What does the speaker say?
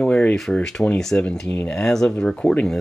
January 1st, 2017. As of the recording